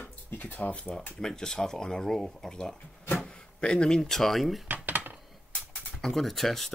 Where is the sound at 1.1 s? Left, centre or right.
Centre.